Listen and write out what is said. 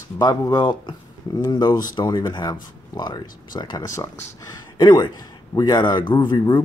Bible Belt, and those don't even have lotteries, so that kind of sucks. Anyway, we got a Groovy Rube.